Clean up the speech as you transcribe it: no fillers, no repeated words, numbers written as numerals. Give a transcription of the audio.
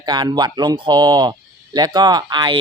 การหวัดลงคอ และก็ไอ